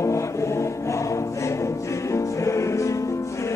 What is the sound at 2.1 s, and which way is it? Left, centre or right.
Music, left.